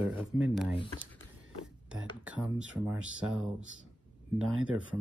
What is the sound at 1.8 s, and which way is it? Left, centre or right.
Speech, centre.